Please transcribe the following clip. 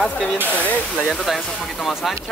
Más que bien se ve, la llanta también está un poquito más ancha.